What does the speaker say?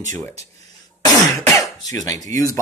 Into it. Excuse me, to use.